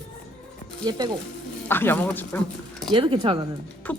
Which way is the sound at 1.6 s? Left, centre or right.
Centre.